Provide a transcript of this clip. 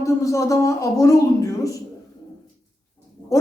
Yaptığımız adama abone olun diyoruz.